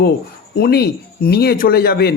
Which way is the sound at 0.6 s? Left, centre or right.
Left.